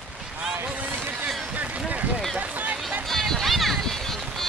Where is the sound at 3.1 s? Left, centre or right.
Centre.